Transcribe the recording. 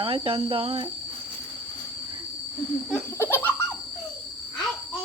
Cov ntoo.